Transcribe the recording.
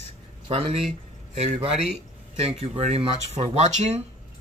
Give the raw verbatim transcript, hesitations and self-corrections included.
Family, everybody, thank you very much for watching.